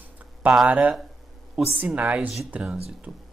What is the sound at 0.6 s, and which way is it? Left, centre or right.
Speech, right.